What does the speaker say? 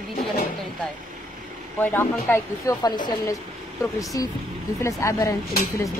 Visuele motiliteit. Waar jy dan gaan kyk hoeveel van die semen is progressief, hoeveel is aberrant en hoeveel is